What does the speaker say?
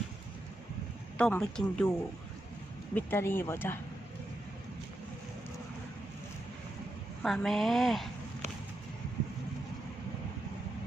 ต้มไปกินอยู่ บิตานีบ่จ้ะ มาแม่